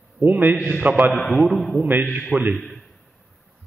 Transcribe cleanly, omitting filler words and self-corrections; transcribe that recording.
Um mês de trabalho duro, um mês de colheita.